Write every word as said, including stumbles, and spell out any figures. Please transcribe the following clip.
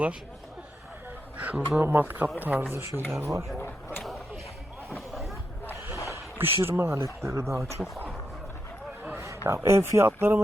Şurada matkap tarzı şeyler var. Pişirme aletleri daha çok. Ya ev fiyatları.